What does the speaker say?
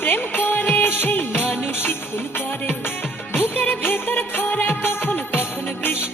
প্রেম করে সেই মানুষই খুন করে। বুকের ভেতর খরা কখন কখন বৃষ্টি।